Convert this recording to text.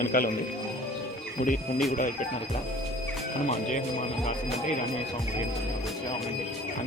వెనకాల ఉంది గుడి. హుండీ కూడా పెట్టినారు ఇక్కడ. హనుమాన్, జయ హనుమాన్ అని రాసిందంటే ఇది ఆంజనేయ స్వామి గుడి అనుకుంటున్నాను. అవునండి.